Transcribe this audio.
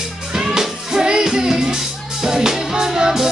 It's crazy, but here's my number.